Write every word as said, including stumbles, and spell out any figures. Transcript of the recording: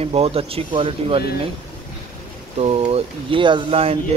बहुत अच्छी क्वालिटी वाली नहीं। तो ये अज़ला इनके।